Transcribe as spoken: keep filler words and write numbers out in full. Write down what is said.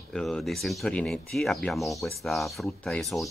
Eh, dei sentori netti, abbiamo questa frutta esotica.